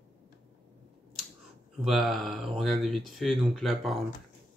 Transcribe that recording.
On va regarder vite fait. Donc là, par exemple,